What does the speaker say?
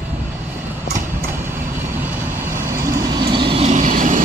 (no speech)